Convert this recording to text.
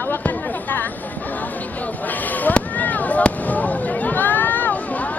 Hawakan mo kita. Wow! Wow!